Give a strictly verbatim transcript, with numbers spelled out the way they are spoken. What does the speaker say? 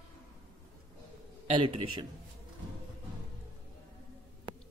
Alliteration.